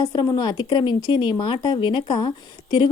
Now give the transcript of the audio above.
శాస్త్రమును అతిక్రమించి నీ మాట వినక తిరుగు.